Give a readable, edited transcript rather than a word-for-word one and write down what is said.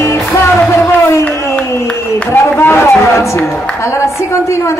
Paolo per voi, bravo Paolo. Grazie, grazie. Allora si continua.